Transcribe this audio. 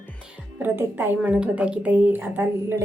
परत एक ताई म्हणत होत्या की ताई आता.